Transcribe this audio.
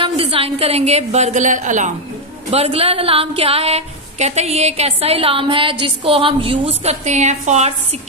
हम डिजाइन करेंगे burglar alarm. Burglar alarm क्या है? कहते हैं ये एक ऐसा अलार्म है जिसको हम यूज करते हैं फॉर।